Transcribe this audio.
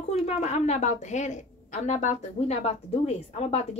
Cootie Mama, I'm not about to have it. We not about to do this. I'm about to